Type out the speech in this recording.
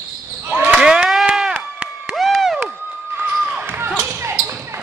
Yeah! Woo!